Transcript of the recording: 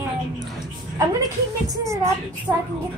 And I'm going to keep mixing it up so I can get